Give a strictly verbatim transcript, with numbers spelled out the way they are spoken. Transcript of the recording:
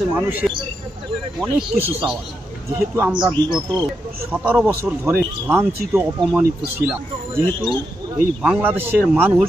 মানুষের অনেক কিছু চাওয়া, যেহেতু আমরা বিগত সতেরো বছর ধরে লাঞ্ছিত অপমানিত ছিলাম, যেহেতু এই বাংলাদেশের মানুষ।